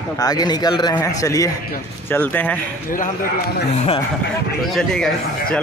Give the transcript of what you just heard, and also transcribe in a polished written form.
आगे निकल रहे हैं, चलिए चलते हैं। तो चलिए गाइस।